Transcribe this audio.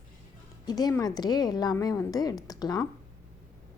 இதே மாதிரியே எல்லாமே வந்து எடுத்துக்கலாம்.